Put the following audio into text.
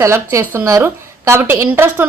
Select చేస్తున్నారు. కాబట్టి interest.